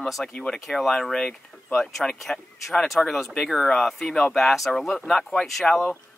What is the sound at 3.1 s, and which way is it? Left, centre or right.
Speech, centre.